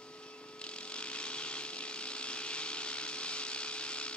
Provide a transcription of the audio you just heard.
(no speech)